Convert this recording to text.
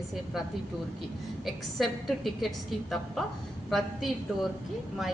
చేసే ప్రతి టూర్కి, ఎక్సెప్ట్ టికెట్స్కి తప్ప ప్రతి టూర్కి మా.